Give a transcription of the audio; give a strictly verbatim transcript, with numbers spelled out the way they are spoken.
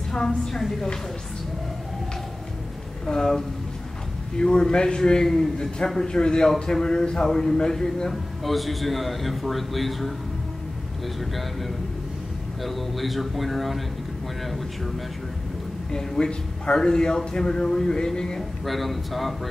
Tom's turn to go first. Um, you were measuring the temperature of the altimeters. How were you measuring them? I was using an infrared laser, laser gun, and it had a little laser pointer on it. You could point at what you were measuring. And which part of the altimeter were you aiming at? Right on the top, right.